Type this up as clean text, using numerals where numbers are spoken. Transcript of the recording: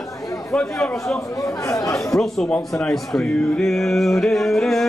What do you want, Russell? Russell wants an ice cream. Do, do, do, do.